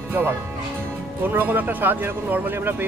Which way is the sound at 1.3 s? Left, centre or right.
Right.